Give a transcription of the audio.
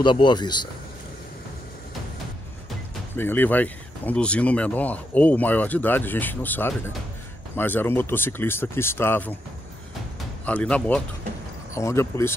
Da Boa Vista. Bem, ali vai conduzindo o menor ou o maior de idade, a gente não sabe, né? Mas era um motociclista que estavam ali na moto, onde a polícia